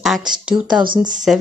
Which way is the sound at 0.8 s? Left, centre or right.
Right.